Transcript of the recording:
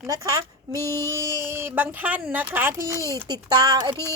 นะคะ มี บางท่านนะคะที่ติดตามที่